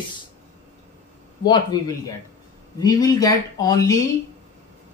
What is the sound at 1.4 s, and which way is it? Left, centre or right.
Speech, centre.